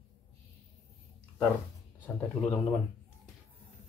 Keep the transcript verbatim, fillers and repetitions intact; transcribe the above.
Ntar santai dulu teman-teman.